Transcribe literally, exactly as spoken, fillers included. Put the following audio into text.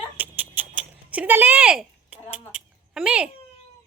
చిన్న తల్లి, అమ్మి.